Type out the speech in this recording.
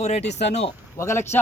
Rate ఇస్తాను. 1 లక్ష.